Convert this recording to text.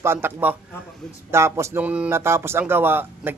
Pa ang takbo. Apo, goods. Tapos nung natapos ang gawa,